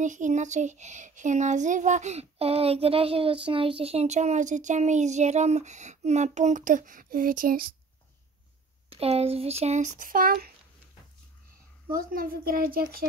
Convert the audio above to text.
Inaczej się nazywa. Gra się zaczyna z 10 życiami i z 0 punktów zwycięstwa. Można wygrać, jak się